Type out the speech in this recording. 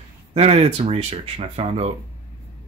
Then I did some research and I found out